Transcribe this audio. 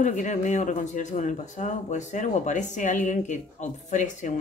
Quiere medio reconciliarse con el pasado, puede ser, o aparece alguien que ofrece.